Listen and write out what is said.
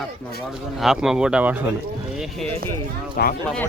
હાફમાં ફોટા પાડવાના. હાફમાં.